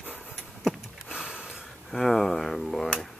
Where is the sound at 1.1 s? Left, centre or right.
Centre.